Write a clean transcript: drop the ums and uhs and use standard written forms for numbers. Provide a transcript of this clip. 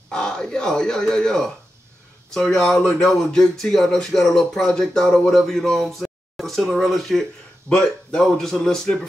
Yeah. So y'all look, that was JT. I know she got a little project out or whatever, you know what I'm saying? The Cinderella shit. But that was just a little snippet.